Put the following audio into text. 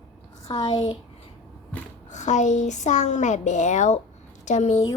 ใครสร้างแมปแล้ว จะมี